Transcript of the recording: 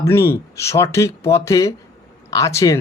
আপনি সঠিক পথে আছেন।